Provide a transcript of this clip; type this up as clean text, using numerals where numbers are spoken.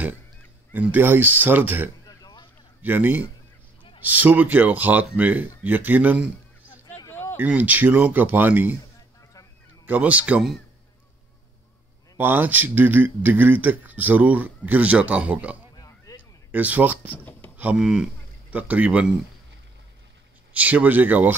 है, इंतहाई सर्द है, यानी सुबह के अवक़ात में यकीनन इन झीलों का पानी कम से कम 5 डिग्री तक ज़रूर गिर जाता होगा। इस वक्त हम तकरीबन 6 बजे का वक्त।